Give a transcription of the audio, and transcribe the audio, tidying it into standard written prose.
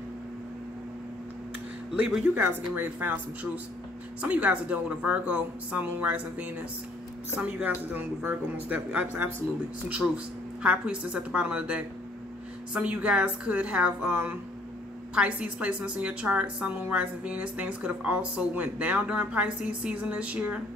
Libra, you guys are getting ready to find some truths. Some of you guys are dealing with a Virgo, Sun, Moon, Rising, Venus. Some of you guys are dealing with Virgo, most definitely. Absolutely. Some truths. High Priestess at the bottom of the deck. Some of you guys could have Pisces placements in your chart. Sun, Moon, Rising, Venus. Things could have also went down during Pisces season this year.